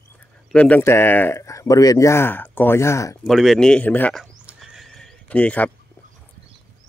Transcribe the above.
เริ่มตั้งแต่บริเวณหญ้ากอหญ้าบริเวณนี้เห็นไหมฮะ นี่ครับ